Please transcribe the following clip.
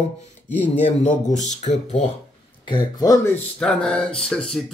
И не много скъпо. Какво ли стана с